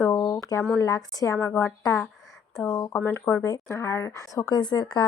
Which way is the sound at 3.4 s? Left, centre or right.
Left.